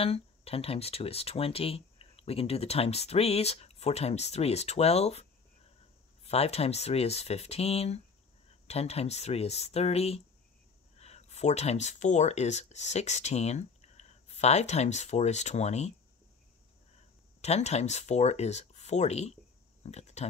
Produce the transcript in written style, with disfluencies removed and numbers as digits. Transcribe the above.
10 times 2 is 20. We can do the times threes. 4 times 3 is 12. 5 times 3 is 15. 10 times 3 is 30. 4 times 4 is 16. 5 times 4 is 20. 10 times 4 is 40. I got the times.